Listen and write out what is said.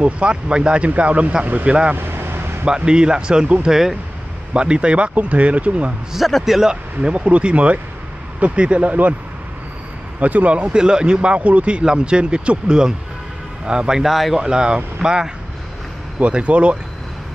Một phát vành đai trên cao đâm thẳng về phía Nam. Bạn đi Lạng Sơn cũng thế, bạn đi Tây Bắc cũng thế. Nói chung là rất là tiện lợi nếu mà khu đô thị mới, cực kỳ tiện lợi luôn. Nói chung là nó cũng tiện lợi như bao khu đô thị nằm trên cái trục đường vành đai gọi là 3 của thành phố Hà Nội.